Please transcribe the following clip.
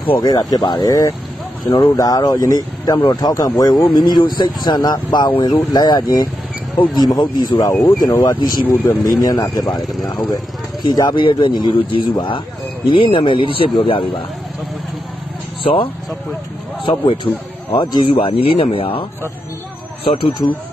ခေါ်ခဲ့တာဖြစ်ပါတယ်။ကျွန်တော်တို့ဒါကတော့ယနေ့တပ်မတော်ထောက်ခံပွဲကိုမိမိတို့စိတ်ဆန္ဒပါဝင်လို့လိုက်ရခြင်းဟုတ်သည်မဟုတ်သည်ဆိုတာကိုကျွန်တော်တို့ကသိရှိဖို့အတွက်မေးမြန်းတာဖြစ်ပါတယ်ခင်ဗျာ။ဟုတ်ကဲ့ဖြေကြားပေးတဲ့အတွက်ညီလေးတို့ကျေးဇူးပါ။ညီလေးနာမည်လေးတစ်ချက်ပြောပြပေးပါ။စော စောပွေထူ။ စောပွေထူ။ဟောကျေးဇူးပါ။ညီလေးနာမည်အောင် စောထူ။ စောထူထူ။